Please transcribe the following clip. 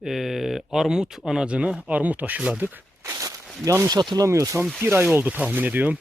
Armut anacına armut aşıladık. Yanlış hatırlamıyorsam bir ay oldu tahmin ediyorum.